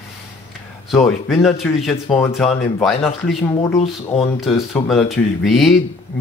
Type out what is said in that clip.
So, ich bin natürlich jetzt momentan im weihnachtlichen Modus und es tut mir natürlich weh,